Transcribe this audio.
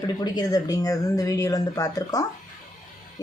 எப்படி பிடிக்கிறது அப்படிங்கிறது இந்த வீடியோவில் வந்து பார்த்துருக்கோம்.